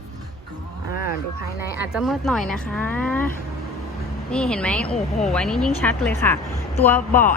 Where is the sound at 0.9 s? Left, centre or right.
Left.